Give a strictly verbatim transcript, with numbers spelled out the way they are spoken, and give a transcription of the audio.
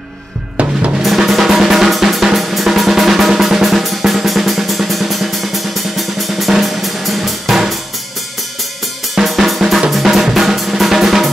(no speech)